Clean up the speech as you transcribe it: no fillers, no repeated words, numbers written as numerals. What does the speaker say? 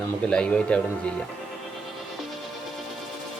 നമുക്ക് ലൈവായിട്ട് അവിടെ നിന്ന് ചെയ്യാം.